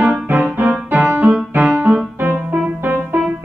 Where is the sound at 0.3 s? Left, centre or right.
Right.